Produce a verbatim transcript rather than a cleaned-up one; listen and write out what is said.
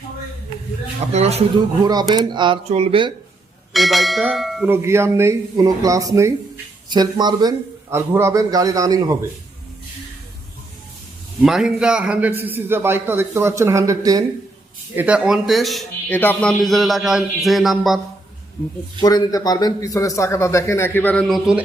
আপনারা শুধু ঘোরাবেন আর চলবে এই বাইকটা। কোনো গিয়ার নেই, কোনো ক্লাচ নেই, সেলফ মারবেন আর ঘোরাবেন, গাড়ি রানিং হবে। মাহিন্দ্রা হান্ড্রেড সিসি যে বাইকটা দেখতে পাচ্ছেন, হান্ড্রেড টেন, এটা অন টেস্ট। এটা আপনার নিজের এলাকায় যে নাম্বার করে নিতে পারবেন। পিছনের চাকাটা দেখেন, একেবারে নতুন।